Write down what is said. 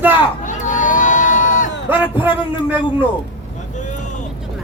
나라 팔아먹는 매국노.